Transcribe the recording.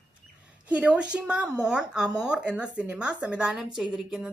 Hiroshima മോൺ അമോർ എന്ന cinema സംവിധാനം ചെയ്തിരിക്കുന്നത്.